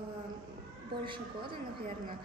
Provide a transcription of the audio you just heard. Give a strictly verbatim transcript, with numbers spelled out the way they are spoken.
Больше года, наверное.